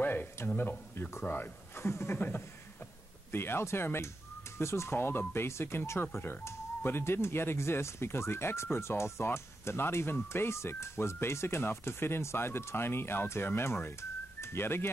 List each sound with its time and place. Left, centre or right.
0.0 s a sound: left
0.6 s speech: left
2.1 s speech: left